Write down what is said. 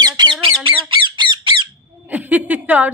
हल्ला करो, हल्ला। और।